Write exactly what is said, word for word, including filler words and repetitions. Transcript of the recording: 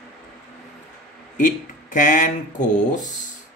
It can cause.